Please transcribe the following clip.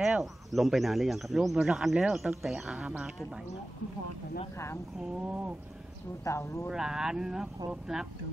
ว ล้มไปนานหรือยังครับ ล้มมานานแล้วตั้งแต่อามาที่ใหม่ พ่อแต่ละขามครู รู้เต่ารู้หลานนะครบนับถือ